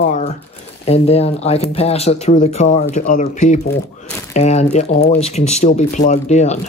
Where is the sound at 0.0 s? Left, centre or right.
Left.